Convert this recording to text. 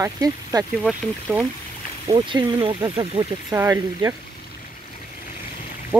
Кстати, Вашингтон очень много заботится о людях.